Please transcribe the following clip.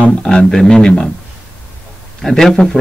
And the minimum. And therefore,